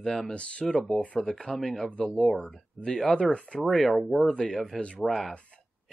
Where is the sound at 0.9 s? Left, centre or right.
Centre.